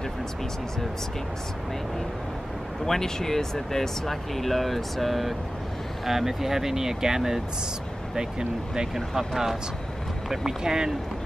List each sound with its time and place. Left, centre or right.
2.8 s speech: centre
8.9 s speech: centre